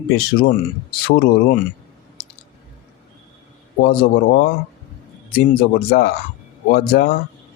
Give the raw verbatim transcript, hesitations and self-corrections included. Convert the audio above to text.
পেশ রুন, সুরুরুন। ওয়া জবর অ, জিম জবর জা, ওয়াজা।